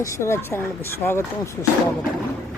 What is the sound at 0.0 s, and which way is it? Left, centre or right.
Speech, left.